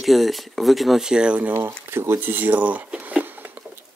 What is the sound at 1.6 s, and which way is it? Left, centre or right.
Speech, right.